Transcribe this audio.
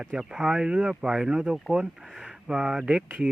จะพายเรือไปเนาะทุกคน ว่าเด็กขี่